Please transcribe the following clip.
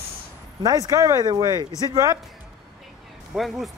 Nice car, by the way. Is it wrapped? Buen gusto.